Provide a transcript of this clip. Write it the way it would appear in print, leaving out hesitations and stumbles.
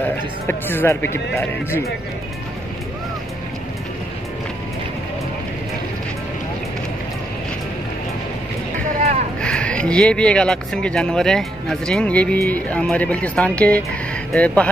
25,000 रुपये की बता रहे हैं जी। ये भी एक अलग किस्म के जानवर हैं नाज़रीन, ये भी हमारे बल्तिस्तान के पहाड़।